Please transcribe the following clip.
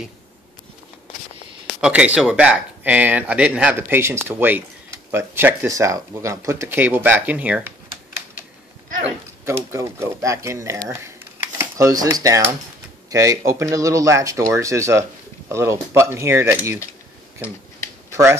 Okay, so we're back, and I didn't have the patience to wait, but check this out. We're going to put the cable back in here. Go, go, go, go back in there. Close this down. Okay, open the little latch doors. There's a little button here that you can press.